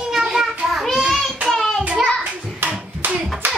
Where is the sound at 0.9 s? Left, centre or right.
Centre.